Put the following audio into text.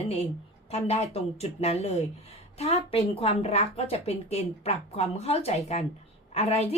นั่นเอง ท่านได้ตรงจุดนั้นเลย ถ้าเป็นความรักก็จะเป็นเกณฑ์ปรับความเข้าใจกัน อะไรที่